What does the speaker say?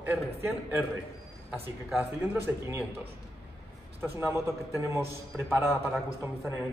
R100R, así que cada cilindro es de 500. Esta es una moto que tenemos preparada para customizar en el